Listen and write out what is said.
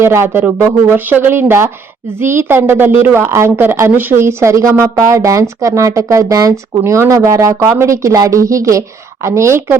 ಬಹು ವರ್ಷಗಳಿಂದ Zee ತಂಡದಲ್ಲಿರುವ anchor Anushree Sa Re Ga Ma Pa, dance Karnataka dance, Kuniyona Bara, comedy Kiladi ಹೀಗೆ ಅನೇಕ.